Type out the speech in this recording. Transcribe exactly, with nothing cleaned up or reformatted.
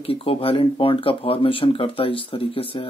कि covalent bond का formation करता है इस तरीके से।